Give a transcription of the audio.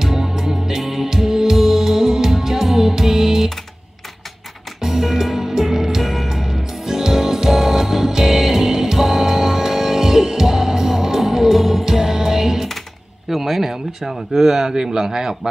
Tình thương trong tim sương gió trên vai qua ngõ buồn trai. Cái con máy này không biết sao mà cứ ghi một lần hai hộp.